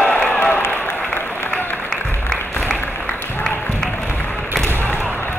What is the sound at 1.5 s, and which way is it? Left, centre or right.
Applause, centre.